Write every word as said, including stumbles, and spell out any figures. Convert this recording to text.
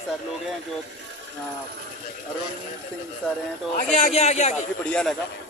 Sir लोग हैं जो अरुण सिंह सर हैं, तो आगे आगे आगे आगे काफ़ी बढ़िया लगा।